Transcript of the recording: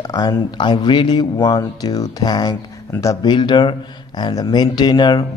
And I really want to thank the builder and the maintainer.